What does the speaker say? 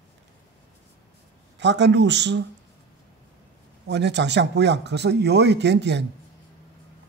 他跟露丝完全长相不一样，可是有一点点。